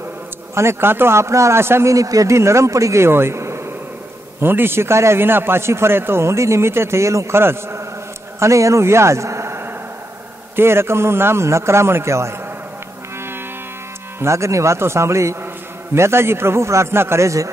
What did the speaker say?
અને કાં તો આપનાર આસામીની પેઢી નરમ પડી ગઈ હોય, હુંડી સ્વીકાર્યા વિના પાછી ફરે તો હુંડી નિમિત્તે થયેલું ખર્ચ અને એનું વ્યાજ, તે રકમનું નામ નકરામણ કહેવાય. નાગરની વાતો સાંભળી મહેતાજી પ્રભુ પ્રાર્થના કરે છે.